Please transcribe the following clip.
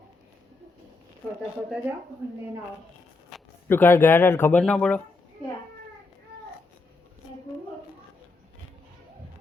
ફરતા ફરતા જાઓ અને લઈને આવો. તો કાંઈ ગયા હતા, ખબર ના પડે? ક્યાં? એ થોડું હતું.